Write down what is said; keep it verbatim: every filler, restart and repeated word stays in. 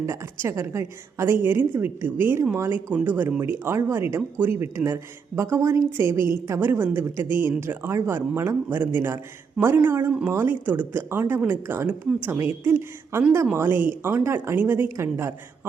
அர்ச்சகர்கள் அதை எறிந்துவிட்டு வேறு மாலை கொண்டு வரும்படி ஆழ்வாரிடம் கூறிவிட்டனர். பகவானின் சேவையில் தவறு வந்துவிட்டதே என்று ஆழ்வார் மனம் வருந்தினார். மறுநாளும் மாலை தொடுத்து ஆண்டவனுக்கு அனுப்பும் சமயத்தில் அந்த மாலையை ஆண்டாள் அணிவதைக் கண்டார்.